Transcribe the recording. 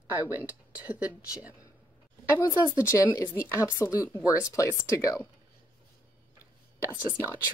I went to the gym. Everyone says the gym is the absolute worst place to go. That's just not true.